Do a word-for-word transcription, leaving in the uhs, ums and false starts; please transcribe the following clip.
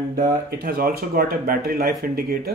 And, uh, it has also got a battery life indicator.